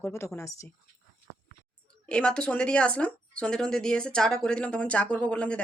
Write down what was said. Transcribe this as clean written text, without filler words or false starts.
করবো তখন আসছি। এই মাত্র সন্ধে দিয়ে আসলাম, সন্ধে টন্ধে দিয়ে এসে চাটা করে দিলাম। তখন চা করবো বললাম যে।